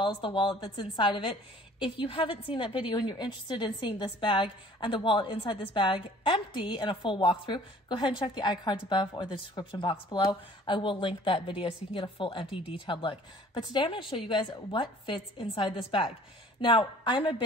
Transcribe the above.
As the wallet that's inside of it. If you haven't seen that video and you're interested in seeing this bag and the wallet inside this bag empty and a full walkthrough, go ahead and check the iCards above or the description box below. I will link that video so you can get a full empty detailed look. But today I'm going to show you guys what fits inside this bag. Now, I'm a big